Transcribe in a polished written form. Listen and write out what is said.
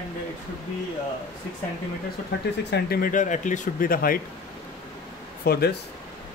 And it should be 6 centimeters, so 36 centimeter at least should be the height for this.